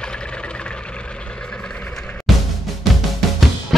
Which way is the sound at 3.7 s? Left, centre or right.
Centre.